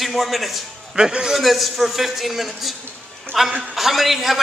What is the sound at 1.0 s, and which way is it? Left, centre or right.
Speech, centre.